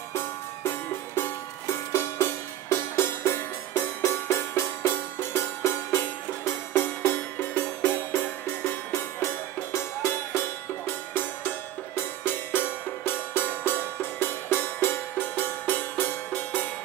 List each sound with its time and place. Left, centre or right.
0.1 s music: left
7.1 s music: left